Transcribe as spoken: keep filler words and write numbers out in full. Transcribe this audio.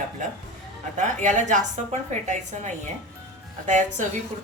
आपलं. आता याला जास्त पण फेटायचं नाही आहे. आता या चवीपुरतं.